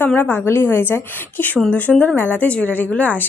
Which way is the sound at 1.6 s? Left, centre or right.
Left.